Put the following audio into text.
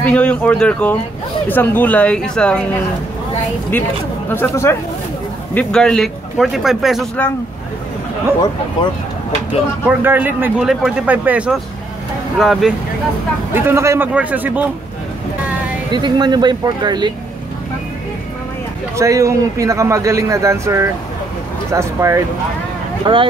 Nyo yung order ko, isang gulay, isang beef, ano sa to, sir? Beef garlic, 45 pesos lang. No? Pork garlic. Pork garlic, may gulay, 45 pesos. Grabe. Dito na kayo mag-work sa Cebu. Titikman nyo ba yung pork garlic? Siya yung pinakamagaling na dancer sa Aspired. Alright.